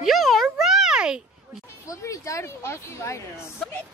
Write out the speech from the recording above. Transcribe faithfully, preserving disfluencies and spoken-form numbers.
You're right! Flippity died of arthritis.